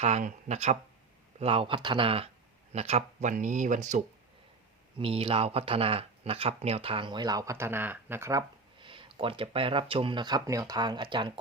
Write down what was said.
ทางนะครับ ลาวพัฒนานะครับ วันนี้วันศุกร์ มีลาวพัฒนานะครับ แนวทางหวยลาวพัฒนานะครับ ก่อนจะไปรับชมนะครับ แนวทางอาจารย์